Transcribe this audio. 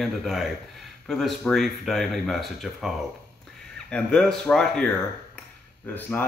Today for this brief daily message of hope. And this right here, this